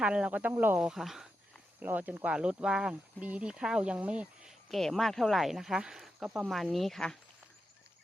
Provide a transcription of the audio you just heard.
ทันเราก็ต้องรอค่ะ รอจนกว่ารถว่าง ดีที่ข้าวยังไม่แก่มากเท่าไหร่นะคะ ก็ประมาณนี้ค่ะ